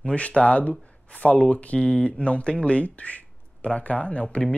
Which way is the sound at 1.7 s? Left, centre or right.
Left.